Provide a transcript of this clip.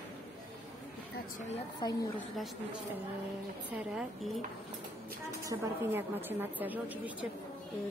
Pytacie, jak fajnie rozjaśnić cerę i przebarwienie, jak macie na cerze. Oczywiście.